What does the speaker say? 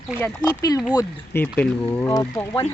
Po yan, Ipil wood. Ipil wood. Opo,